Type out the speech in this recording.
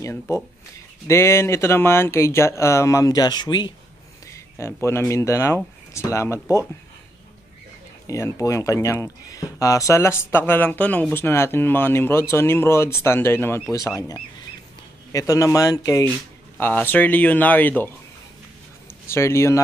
Yan po. Then, ito naman kay Ma'am Joshua. Ayan po ng Mindanao. Salamat po. Yan po yung kanyang sa last stock na lang to, naubos na natin mga Nimrod. So Nimrod standard naman po sa kanya. Ito naman kay Sir Leonardo. Sir Leonardo.